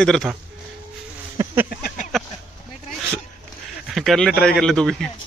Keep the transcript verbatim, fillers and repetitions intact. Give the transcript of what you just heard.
इधर था। कर ले, ट्राई कर ले तू भी।